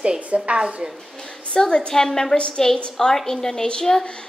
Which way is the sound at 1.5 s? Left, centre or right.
Left.